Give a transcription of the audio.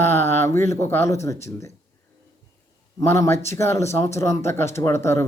వీళ్ళకి ఒక ఆలోచన వచ్చింది. మన మత్స్యకారులు సంవత్సరం అంతా కష్టపడతారు.